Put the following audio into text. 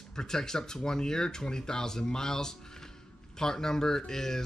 Protects up to 1 year, 20,000 miles. Part number is